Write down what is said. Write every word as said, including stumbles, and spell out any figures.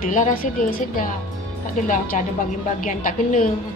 Itulah rasa dia sedap. Tak adalah macam ada bahagian-bahagian tak kena.